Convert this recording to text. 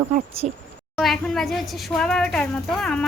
খাচ্ছি। তো এখন বাজে হচ্ছে 12:15টার মতো।